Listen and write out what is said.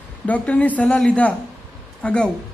ડૉક્ટરની સલાહ લીધા અગાઉ.